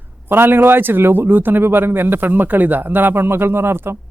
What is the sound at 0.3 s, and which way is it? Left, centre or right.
A man's voice, right.